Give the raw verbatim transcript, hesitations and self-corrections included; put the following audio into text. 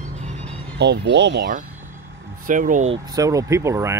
of Walmart. Several, several people around.